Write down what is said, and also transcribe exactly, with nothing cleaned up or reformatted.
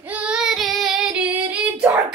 Dark.